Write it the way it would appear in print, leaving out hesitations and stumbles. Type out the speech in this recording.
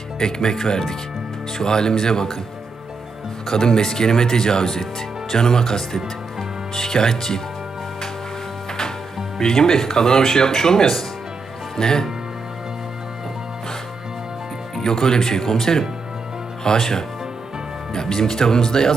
Ekmek verdik. Şu halimize bakın. Kadın meskenime tecavüz etti. Canıma kastetti. Şikayetçiyim. Bilgin Bey, kadına bir şey yapmış olmayasın. Ne? Yok öyle bir şey komiserim. Haşa. Ya bizim kitabımızda yaz.